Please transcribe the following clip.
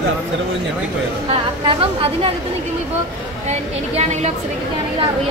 കാരണം അതിനകത്ത് നിൽക്കുമ്പോൾ ഇപ്പോൾ എനിക്കാണെങ്കിലും അപ്സരയ്ക്കാണെങ്കിലും അറിയാം.